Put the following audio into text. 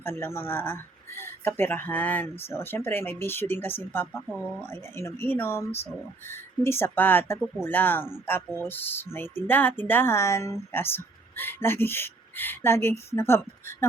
Kanilang mga kaperahan. So, syempre may bisyo din kasi yung papa ko, ayan, inom-inom. So, hindi sapat, nagkukulang. Tapos may tindahan, kaso laging laging.